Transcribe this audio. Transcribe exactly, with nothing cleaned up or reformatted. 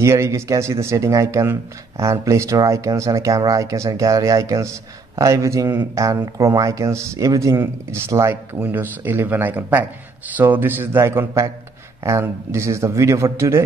Here you guys can see the setting icon and Play Store icons and camera icons and gallery icons, everything, and Chrome icons, everything just like Windows eleven icon pack. So this is the icon pack, and this is the video for today.